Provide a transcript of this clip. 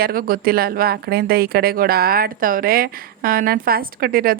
ಯಾರಿಗೂ ಗೊತ್ತಿಲ್ಲ ಅಲ್ವಾ, ಆ ಕಡೆಯಿಂದ ಈ ಕಡೆಗೆ ಓಡಾಡ್ತವ್ರೆ. ನಾನು ಫಾಸ್ಟ್ ಕೊಟ್ಟಿರೋದು.